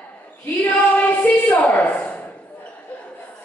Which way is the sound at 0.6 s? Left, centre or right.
Left.